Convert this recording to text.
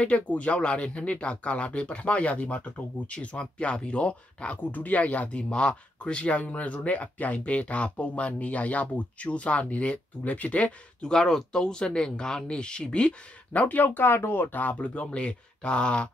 United ကိုရောက်လာတဲ့နှစ်နှစ်တာကာလအတွင်းပထမရာသီမှာတော်တော်ကိုခြေစွမ်းပြပြီးတော့ဒါအခုဒုတိယရာသီမှာခရစ္စတီယာနိုရိုနယ်ဒိုနဲ့အပြိုင်ပဲဒါပုံမှန်နေရာရဖို့ကြိုးစားနေတဲ့သူလည်းဖြစ်တယ်။သူကတော့35နှစ်ရှိပြီ။နောက်တစ်ယောက်ကတော့ဒါဘယ်လိုပြောမလဲဒါ။